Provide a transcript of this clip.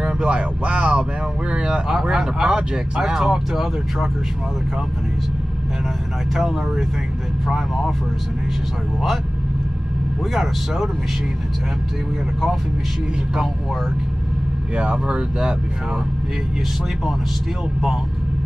And be like, wow, man, we're in the projects now. I've talked to other truckers from other companies, and I tell them everything that Prime offers, and he's just like, what? We got a soda machine that's empty. We got a coffee machine that don't work. Yeah, I've heard that before. You know, you sleep on a steel bunk.